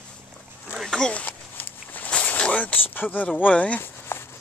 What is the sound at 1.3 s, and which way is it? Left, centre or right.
Walk, left.